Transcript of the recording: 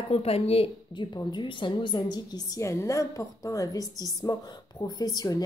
Accompagné du pendu, ça nous indique ici un important investissement professionnel.